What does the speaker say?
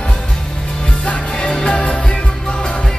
'Cause I can love you more.